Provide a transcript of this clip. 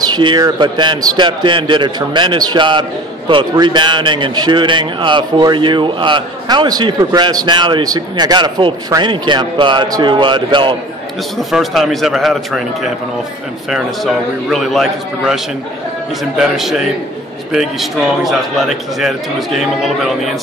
Year, but then stepped in, did a tremendous job, both rebounding and shooting for you. How has he progressed now that he's got a full training camp to develop? This is the first time he's ever had a training camp, in fairness, so we really like his progression. He's in better shape. He's big, he's strong, he's athletic. He's added to his game a little bit on the inside.